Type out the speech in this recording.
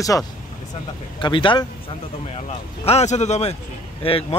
Sos? De Santa Fe. ¿Capital? Santo Tomé, al lado. Ah, Santo Tomé. Sí.